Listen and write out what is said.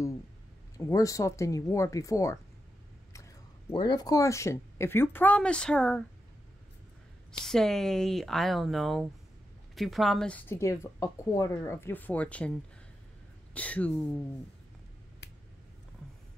Worse off than you were before. Word of caution, if you promise her, say, I don't know, if you promise to give a quarter of your fortune to